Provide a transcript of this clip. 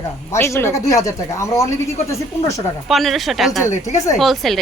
2200 টাকা, 2000 টাকা। আমরা অনলি বিক্রি করতেছি 1500 টাকা। 1500 টাকা। হোলসেল রেট, ঠিক আছে? হোলসেল।